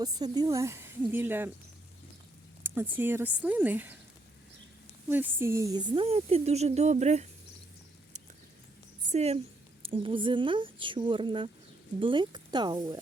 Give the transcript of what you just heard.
Посадила біля цієї рослини, ви всі її знаєте дуже добре. Це бузина чорна Black Tower.